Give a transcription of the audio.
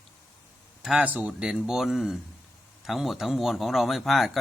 ถ้าสูตรเด่นบน ทั้งหมดทั้งมวลของเราไม่พลาดก็